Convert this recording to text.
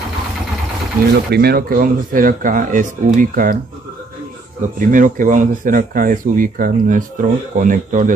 Miren, lo primero que vamos a hacer acá es ubicar. Lo primero que vamos a hacer acá es ubicar nuestro conector de